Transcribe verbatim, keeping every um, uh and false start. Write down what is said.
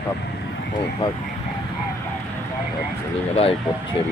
ครับ ห้องพัก ครับอันนี้ก็ได้กดเข็ม